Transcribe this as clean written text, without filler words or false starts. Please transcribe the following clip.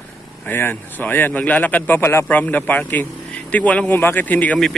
Ayan. So ayan, maglalakad pa pala from the parking. Hindi ko alam kung bakit hindi kami.